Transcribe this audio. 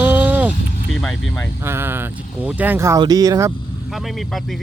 ปีใหม่ปีใหม่ จิโกแจ้งข่าวดีนะครับ ถ้าไม่มีปาฏิ